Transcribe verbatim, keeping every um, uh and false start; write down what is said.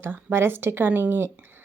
बऱ्याच ठिकाणी.